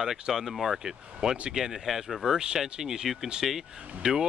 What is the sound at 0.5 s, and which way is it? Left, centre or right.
Speech, centre.